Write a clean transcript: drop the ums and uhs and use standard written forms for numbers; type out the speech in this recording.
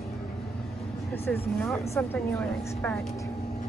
This is not something you would expect.